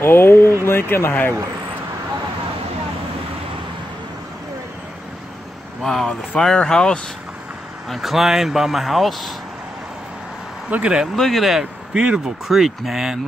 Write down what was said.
Old Lincoln Highway. Wow, the firehouse on Cline by my house. Look at that, look at that beautiful creek, man.